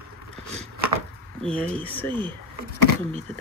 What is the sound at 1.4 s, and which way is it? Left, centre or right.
Speech, centre.